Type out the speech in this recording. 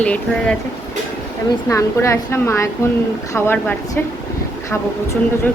Late হয়ে গেছে। আমি স্নান করে আসলাম, মা এখন খাবার বাড়ছে, খাবো, প্রচণ্ড জোর।